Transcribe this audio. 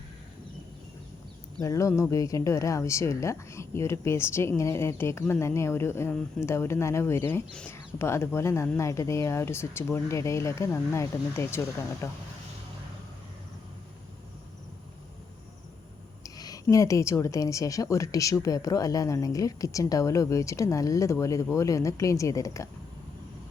വെള്ളമൊന്നും ഉപയോഗിക്കേണ്ട ഒരാവശ്യമില്ല. ഈ ഒരു പേസ്റ്റ് ഇങ്ങനെ തേക്കുമ്പം തന്നെ ഒരു നനവ് വരും. അപ്പോൾ അതുപോലെ നന്നായിട്ട് ആ ഒരു സ്വിച്ച് ബോർഡിന്റെ ഇടയിലൊക്കെ നന്നായിട്ടൊന്ന് തേച്ച് കൊടുക്കാം കേട്ടോ. ഇങ്ങനെ തേച്ച് കൊടുത്തതിന് ശേഷം ഒരു ടിഷ്യൂ പേപ്പറോ അല്ലാന്നുണ്ടെങ്കിൽ കിച്ചൺ ടവലോ ഉപയോഗിച്ചിട്ട് നല്ലതുപോലെ ഇതുപോലെ ഒന്ന് ക്ലീൻ ചെയ്തെടുക്കാം.